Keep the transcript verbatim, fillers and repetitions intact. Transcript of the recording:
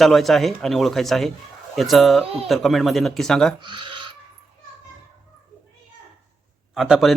चालवायचं आहे आणि ओळखायचं आहे. याचं उत्तर कमेंटमध्ये नक्की सांगा. आतापर्यंत.